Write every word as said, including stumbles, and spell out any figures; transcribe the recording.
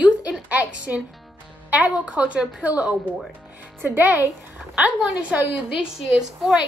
Youth in Action Agriculture Pillar Award. Today, I'm going to show you this year's four H.